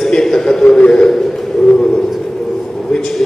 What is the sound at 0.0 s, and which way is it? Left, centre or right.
Speech, centre.